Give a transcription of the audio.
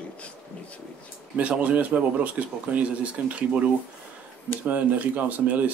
Říct nic víc. My samozřejmě jsme obrovsky spokojení se ziskem 3 bodů. My jsme, neříkám, sem jeli.